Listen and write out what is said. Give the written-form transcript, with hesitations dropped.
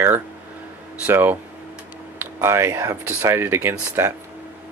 So I have decided against that.